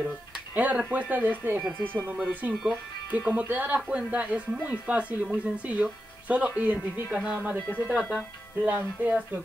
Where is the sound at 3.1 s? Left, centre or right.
Centre.